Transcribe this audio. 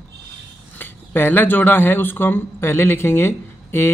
पहला जोड़ा है उसको हम पहले लिखेंगे।